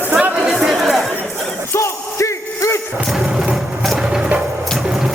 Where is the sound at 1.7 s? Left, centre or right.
Left.